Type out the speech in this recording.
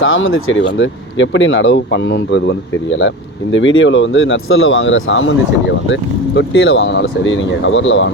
சாமந்தி செடி வந்து எப்படி நடவு பண்ணணுன்றது வந்து தெரியலை. இந்த வீடியோவில் வந்து நர்சரியில் வாங்குகிற சாமந்தி செடியை வந்து தொட்டியில் வாங்கினாலும் சரி, நீங்கள் கவரில் வாங்கினாலும்.